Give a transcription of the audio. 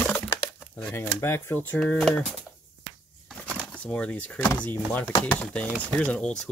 Another hang on back filter. Some more of these crazy modification things. Here's an old school.